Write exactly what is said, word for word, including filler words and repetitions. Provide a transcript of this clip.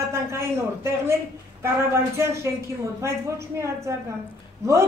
Աշխատանքային օր, տեղն էլ կառավարության շենքի մոտ, բայց ոչ մի արձագանք։ Ոչ։